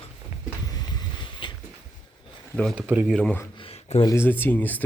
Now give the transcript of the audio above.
Давайте перевіримо каналізаційні.